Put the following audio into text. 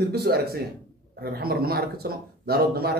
Bas u aragsan yahay. Reer Xamarna ma arkagsano, Daaroodna ma.